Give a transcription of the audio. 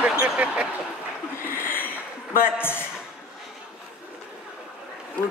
But